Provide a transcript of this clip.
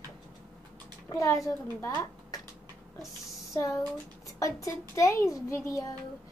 Guys, welcome back. So, on today's video,